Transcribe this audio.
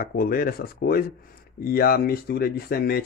coleira, essas coisas. E a mistura de semente.